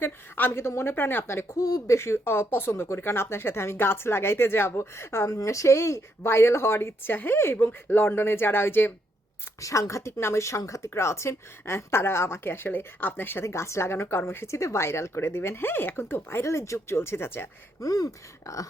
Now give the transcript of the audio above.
আমি কিন্তু মনে প্রাণে আপনারে খুব বেশি পছন্দ করি, কারণ আপনার সাথে আমি গাছ লাগাইতে যাব, সেই ভাইরাল হওয়ার ইচ্ছা। হ্যাঁ, এবং লন্ডনে যারা ওই যে সাংঘাতিক নামের সাংঘাতিকরা আছেন, তারা আমাকে আসলে আপনার সাথে গাছ লাগানোর কর্মসূচিতে ভাইরাল করে দিবেন। হ্যাঁ, এখন তো ভাইরালের যুগ চলছে চাচা। হুম।